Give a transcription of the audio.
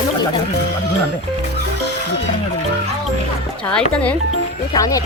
아직 그러면 안 돼. 이거 촬영해야 되는데. 자, 일단은 이렇게 안에.